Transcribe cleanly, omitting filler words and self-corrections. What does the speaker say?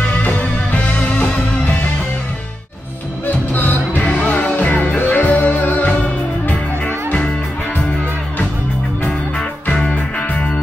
Midnight Rider.